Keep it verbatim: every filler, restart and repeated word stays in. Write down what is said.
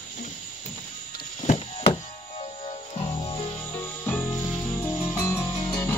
(no speech)